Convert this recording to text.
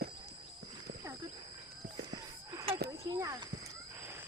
Thaij kuv ib chim yom.